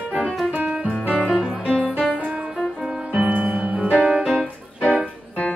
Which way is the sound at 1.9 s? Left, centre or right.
Right.